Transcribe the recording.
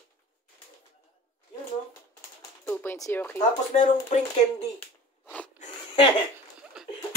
Yun, no? 2.0 K. Tapos merong pring candy.